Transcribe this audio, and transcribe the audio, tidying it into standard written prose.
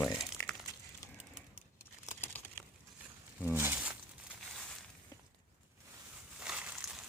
วย